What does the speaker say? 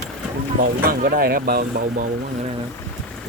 เบามั่งก็ได้นะครับเบาเบาเบามั่งก็ได้นะ